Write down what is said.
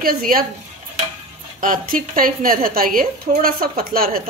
ज़्यादा thick type नहीं रहता, ये थोड़ा सा पतला रहता।